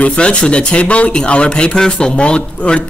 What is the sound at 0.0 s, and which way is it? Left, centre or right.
Speech, left.